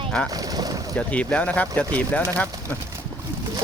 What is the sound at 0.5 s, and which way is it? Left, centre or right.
Boat, right.